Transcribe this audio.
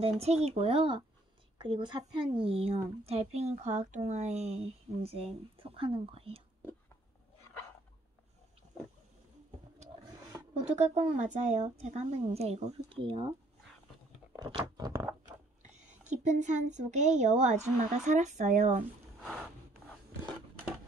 된 책이고요. 그리고 4편이에요. 달팽이 과학동화에 이제 속하는 거예요. 모두가 꼭 맞아요. 제가 한번 이제 읽어볼게요. 깊은 산 속에 여우 아줌마가 살았어요.